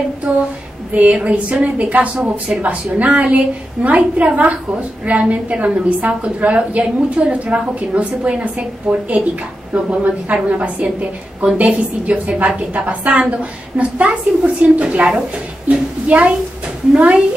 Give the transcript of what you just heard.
De revisiones de casos observacionales, no hay trabajos realmente randomizados, controlados, y hay muchos de los trabajos que no se pueden hacer por ética. No podemos dejar a una paciente con déficit y observar qué está pasando. No está 100% claro y no hay.